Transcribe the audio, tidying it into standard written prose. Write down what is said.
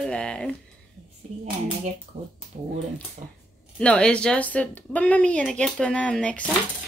See, and I get good bowl and so. No, it's just, but mommy, you get one next one.